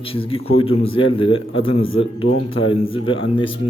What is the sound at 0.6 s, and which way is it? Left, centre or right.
Speech, left.